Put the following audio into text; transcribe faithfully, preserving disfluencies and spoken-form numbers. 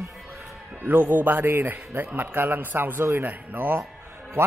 Logo ba D này, đấy, mặt ca lăng sao rơi này, nó quá.